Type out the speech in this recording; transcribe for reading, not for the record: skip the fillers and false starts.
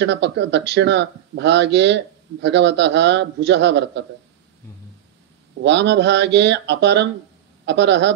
दक्षिणभागे भगवतः भुजः वर्तते, वामभागे अपरः।